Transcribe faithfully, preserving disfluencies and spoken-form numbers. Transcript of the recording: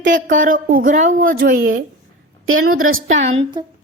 તે કર ઉઘરાવવો જોઈએ તેનું દ્રષ્ટાંત.